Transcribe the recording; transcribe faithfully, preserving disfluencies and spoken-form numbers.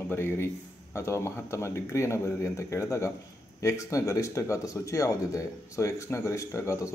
ಬರೆಯಿರಿ ಅಥವಾ ಮಹತ್ತಮ ಡಿಗ್ರಿಯನ್ನು ಬರೆಯಿರಿ ಅಂತ ಕೇಳಿದಾಗ ಎಕ್ಸ್ನ ಗರಿಷ್ಠ ಘಾತ ಸೂಚಿ ಯಾವುದಿದೆ? ಸೊ ಎಕ್ಸ್ನ ಗರಿಷ್ಠ ಘಾತ.